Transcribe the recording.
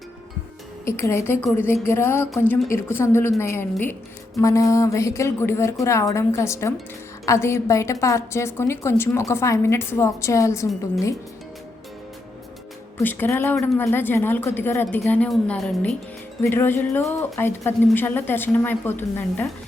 ఇక్కడైతే గుడి దగ్గర కొంచెం ఇరుకు సందులు ఉన్నాయండి. మన వెహికల్ గుడి వరకు రావడం కష్టం. అది బయట పార్క్ చేసుకొని కొంచెం ఒక 5 మినిట్స్ వాక్ చేయాల్సి ఉంటుంది. పుష్కరాలు అవడం వల్ల జనాలు కొద్దిగా రద్దీగానే ఉన్నారండి. విడి రోజుల్లో 5-10 నిమిషాల్లో దర్శనం అయిపోతుందంట.